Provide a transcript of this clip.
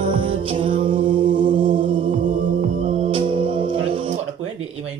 Kalau tu chord apa eh? Dia A minor.